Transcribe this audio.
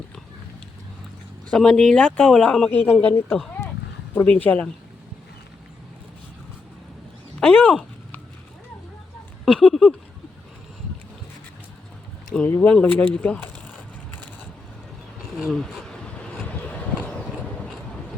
Sa Manila ka, wala kang makitang ganito. Probinsya lang. Ayo! Ang diba, ang ganda dito.